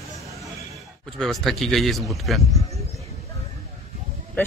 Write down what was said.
कुछ व्यवस्था की गई है इस बूथ पे?